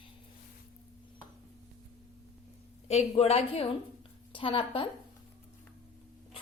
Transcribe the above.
एक गोळा घेऊन छान आपण.